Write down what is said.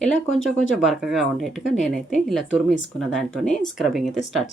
ఇలా కొంచెం కొంచెం బరకగా ఉండేట్టుగా నేనైతే ఇలా తురిమేసుకున్న దాంతోనే స్క్రబ్బింగ్ అయితే స్టార్ట్.